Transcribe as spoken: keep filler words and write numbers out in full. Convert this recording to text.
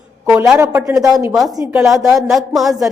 ಕೋಲಾರ ಪಟ್ಟಣದ ನಿವಾಸಿಗಳಾದ ನಗ್ಮಾ.